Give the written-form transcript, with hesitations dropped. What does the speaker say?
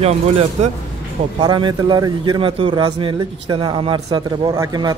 Bo'lyapti. Xo'p, parametrlari 24 razmerlik, ikkitadan amortizatori bor, akkumulyator.